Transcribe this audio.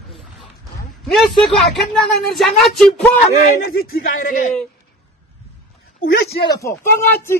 N'i ye se ko a ka di n'an ka énergie, an k'a ci bɔ. An ka énergie ci k'a yɛrɛ kɛ. U ye tiɲɛ de fɔ. F'an k'a ci.